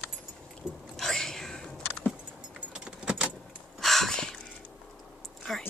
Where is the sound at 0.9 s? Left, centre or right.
Centre.